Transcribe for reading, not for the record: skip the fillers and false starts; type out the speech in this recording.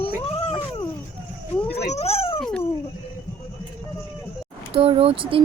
তো রোজ দিন।